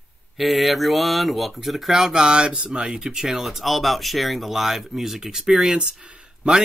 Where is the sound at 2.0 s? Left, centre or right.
Centre.